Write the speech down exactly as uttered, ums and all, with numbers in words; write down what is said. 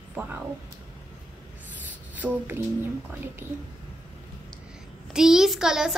Wow, so premium quality. These colors.